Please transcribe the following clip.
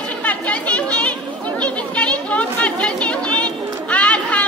पर चलते हुए, उनकी विजनरी सोच पर चलते हुए आज हम।